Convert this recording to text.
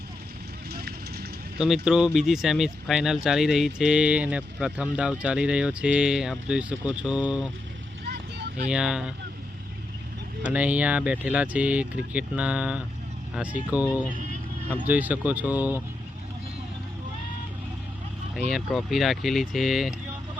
તો મિત્રો, બીજી સેમી ફાઇનલ ચાલી રહી છે અને પ્રથમ દાવ ચાલી રહ્યો છે, આપ જોઈ શકો છો અહીંયા. અને અહીંયા બેઠેલા છે ક્રિકેટના આશિકો, આપ જોઈ શકો છો. અહીંયા ટ્રોફી રાખેલી છે.